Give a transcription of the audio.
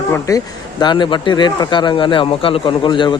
దాన్ని బట్టి రేట్ ప్రకారంగానే అమ్మకాలు కొనుగోలు జరుగుతాయి.